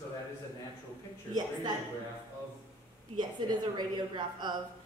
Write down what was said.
So that is a natural picture, Yes, radiograph of. Yes, it is a radiograph of.